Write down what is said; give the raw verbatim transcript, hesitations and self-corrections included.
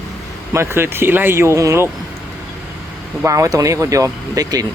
มันคือที่ไล่ยุงลูก วางไว้ตรงนี้คุณโยมได้กลิ่น